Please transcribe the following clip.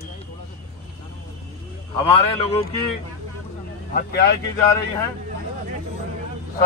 हमारे लोगों की हत्याएं की जा रही हैं।